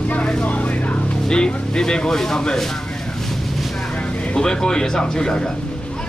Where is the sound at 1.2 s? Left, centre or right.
Left.